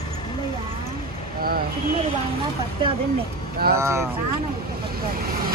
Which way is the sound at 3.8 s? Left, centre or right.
Centre.